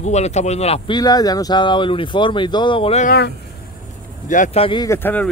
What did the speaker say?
Cuba le está poniendo las pilas, ya nos ha dado el uniforme y todo, colega. Ya está aquí, que está nervioso.